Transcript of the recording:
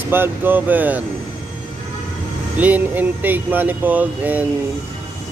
Valve cover, clean intake manifold and